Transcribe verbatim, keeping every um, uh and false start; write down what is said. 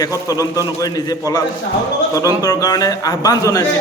শেষত তদন্ত নকৰি নিজে পলাল। তদন্তৰ কাৰণে আহ্বান জনাইছিল।